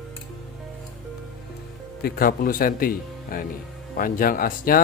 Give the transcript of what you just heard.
30 cm. Nah, ini panjang asnya.